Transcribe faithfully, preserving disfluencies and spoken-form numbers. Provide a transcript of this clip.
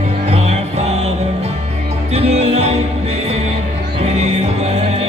My father didn't like me anyway.